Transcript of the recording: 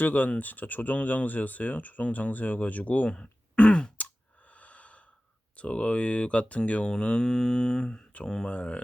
며칠간 진짜 조정장세였어요. 조정장세여가지고 저희 같은 경우는 정말.